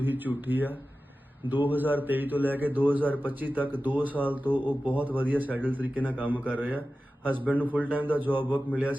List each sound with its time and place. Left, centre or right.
0.0 s a man's voice: right